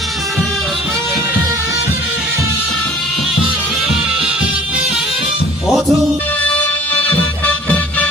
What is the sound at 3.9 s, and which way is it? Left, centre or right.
Music, centre.